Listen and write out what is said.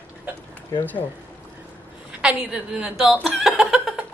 You're in trouble. I needed an adult.